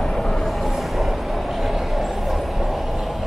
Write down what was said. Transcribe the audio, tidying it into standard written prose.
(no speech)